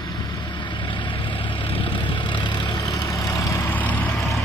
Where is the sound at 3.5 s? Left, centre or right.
Left.